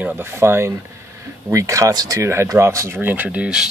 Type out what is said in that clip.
The fine reconstituted hydroxyls reintroduced.